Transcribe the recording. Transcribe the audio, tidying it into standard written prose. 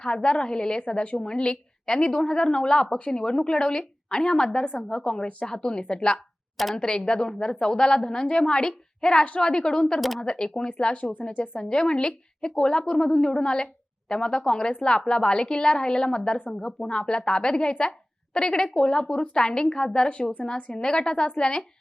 खासदार राहिलेले सदाशिव मंडलिक यांनी 2009ला अपक्ष निवडणूक लढवली आणि हा मतदारसंघ काँग्रेसच्या हातून निसटला. त्यानंतर एकदा 2014ला धनंजय महाडिक हे राष्ट्रवादीकडून, तर 2019ला शिवसेनेचे संजय मंडलिक हे कोल्हापूरमधून निवडून आले. त्यामुळे आता काँग्रेसला आपला बालेकिल्ला राहिलेला मतदारसंघ पुन्हा आपल्या ताब्यात घ्यायचा आहे. तर इकडे कोल्हापूर स्टँडिंग खासदार शिवसेना शिंदे गटाचा असल्याने.